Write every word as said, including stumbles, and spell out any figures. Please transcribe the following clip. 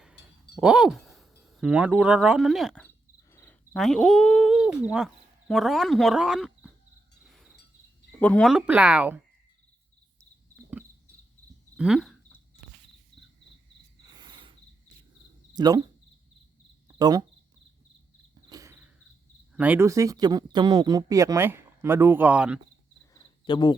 โอ้ หัวดูร้อนๆนะเนี่ย ไหนโอ้ หัว หัวร้อน หัวร้อน ปวดหัวหรือเปล่า หืม หลง หลง ไหนดูสิจมจมูกหนูเปียกไหม มาดูก่อน จมูก